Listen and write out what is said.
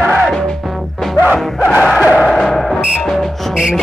Schau nicht.